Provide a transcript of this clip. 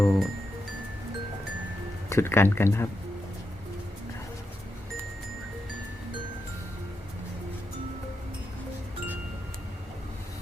ชุดกันกันครับ